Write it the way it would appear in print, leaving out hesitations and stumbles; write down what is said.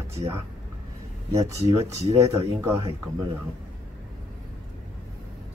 字啊，日字個字咧就應該係咁樣樣。